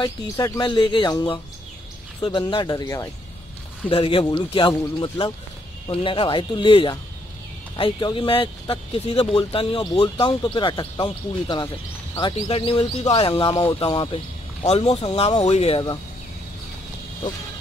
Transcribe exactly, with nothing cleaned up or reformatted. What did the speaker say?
भाई T shirt मैं लेके जाऊंगा। तो बंदा डर गया भाई, डर गया, बोलूँ क्या बोलूँ मतलब। उन्होंने कहा भाई तू ले जा भाई, क्योंकि मैं तक किसी से बोलता नहीं हूँ, बोलता हूँ तो फिर अटकता हूँ पूरी तरह से। अगर टी शर्ट नहीं मिलती तो आज हंगामा होता वहाँ पे, ऑलमोस्ट हंगामा हो ही गया था। तो।